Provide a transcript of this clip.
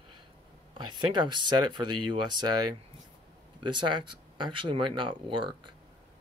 I think I've set it for the USA. This actually might not work.